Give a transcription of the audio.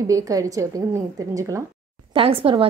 Back ஆகிடுச்சு அப்படிங்கிறது நீங்கள் தெரிஞ்சுக்கலாம். Thanks for watching.